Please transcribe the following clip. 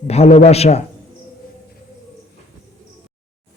ভালোবাসা।